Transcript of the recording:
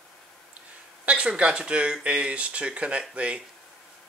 Next thing we're going to do is to connect the